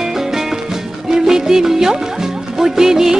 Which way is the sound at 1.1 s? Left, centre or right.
Centre.